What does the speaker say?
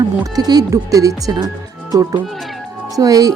মোড় থেকেই ঢুকতে দিচ্ছে না টোটো। সো এই